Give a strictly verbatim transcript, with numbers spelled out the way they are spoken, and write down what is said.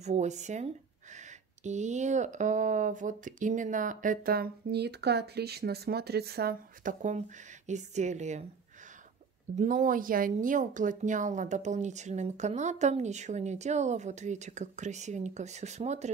восемь. И э, вот именно эта нитка отлично смотрится в таком изделии. Дно я не уплотняла дополнительным канатом, ничего не делала. Вот видите, как красивенько все смотрится.